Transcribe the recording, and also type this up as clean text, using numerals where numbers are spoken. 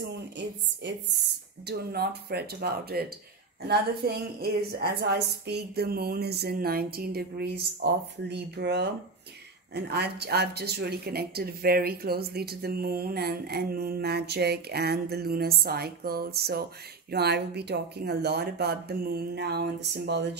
Soon. It's do not fret about it. Another thing is, as I speak, the moon is in 19 degrees of Libra, and I've just really connected very closely to the moon and moon magic and the lunar cycle. So, you know, I will be talking a lot about the moon now and the symbology.